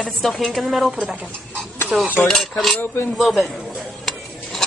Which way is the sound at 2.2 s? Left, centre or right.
Centre.